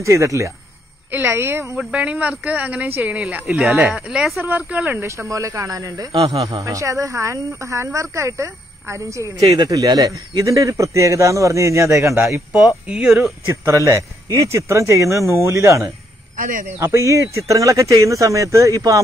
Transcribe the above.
ചെയ്തിട്ടില്ല. ഇല്ല, ഈ would burning work അങ്ങനെ ചെയ്യണില്ല. ഇല്ല അല്ലേ? ലേസർ വർക്കുകളുണ്ട് ഇഷ്ടംപോലെ കാണാനുണ്ട്. പക്ഷെ അത് ഹാൻഡ് വർക്കായിട്ട് ആരും ചെയ്യണില്ല. ചെയ്തിട്ടില്ല അല്ലെ? ഇതിന്റെ ഒരു പ്രത്യേകത എന്ന് പറഞ്ഞു കഴിഞ്ഞാൽ അതേ കണ്ട, ഇപ്പൊ ഈ ഒരു ചിത്രം അല്ലേ, ഈ ചിത്രം ചെയ്യുന്നത് നൂലിലാണ്. അതെ അതെ. അപ്പൊ ഈ ചിത്രങ്ങളൊക്കെ ചെയ്യുന്ന സമയത്ത് ഈ